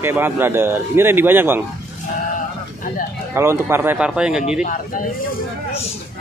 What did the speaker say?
Oke banget brother. Ini ready banyak bang. Ada. Kalau untuk partai-partai yang kayak gini? Partai.